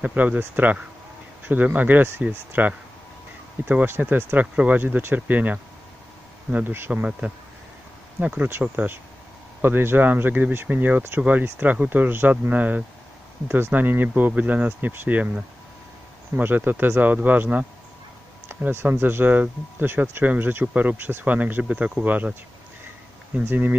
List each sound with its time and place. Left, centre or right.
0.0 s speech: centre
6.9 s speech: centre
16.3 s speech: right
23.4 s speech: right